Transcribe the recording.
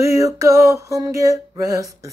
You go home, get rest, and